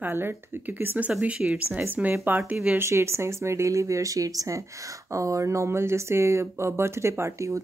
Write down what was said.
Palette, क्योंकि इसमें सभी शेड्स हैं। इसमें party wear shades हैं, इसमें daily wear shades हैं और नॉर्मल जैसे बर्थडे पार्टी।